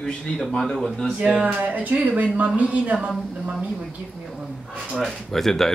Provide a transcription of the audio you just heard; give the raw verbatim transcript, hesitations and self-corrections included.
Usually the mother will nurse them. Yeah, actually when mummy in, the mum, the mummy will give milk one. Correct. But I said.